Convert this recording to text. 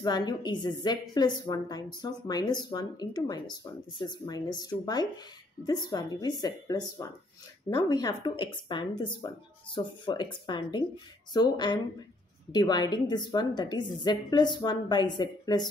Value is z plus 1 times of minus 1 into minus 1. This is minus 2 by this value is z plus 1. Now we have to expand this one. So for expanding, so I am dividing this one, that is z plus 1 by z plus